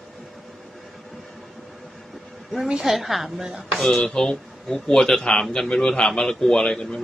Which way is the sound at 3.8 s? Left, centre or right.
Centre.